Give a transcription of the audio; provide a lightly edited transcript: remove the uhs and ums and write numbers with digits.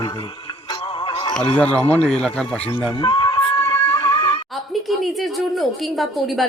আলিজার রহমান, এই এলাকার বাসিন্দা আমি। আপনি কি নিজের জন্য কিংবা পরিবারের